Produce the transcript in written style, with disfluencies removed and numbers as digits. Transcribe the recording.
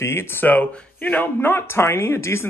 feet. So, you know, not tiny, a decent